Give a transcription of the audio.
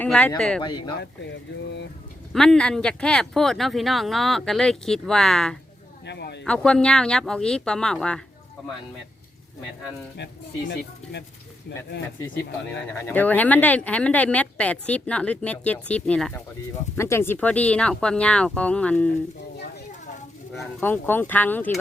ยังหลายเติบ ไปอีกเนาะ เติบอยู่ มันอันจะแคบโพดเนาะพี่น้องเนาะก็เลยคิดว่า เอาความยาวยับออกอีกประมาณว่า ประมาณเมตรอัน 40 เมตร เมตร 40ตอนนี้นะยัง เดี๋ยวให้มันได้เมตร 80เนาะหรือเมตร 70นี่แหละ จังพอดีบ่ มันจังสิพอดีเนาะความยาวของอันของถังที่